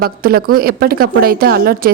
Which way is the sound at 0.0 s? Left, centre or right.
Right.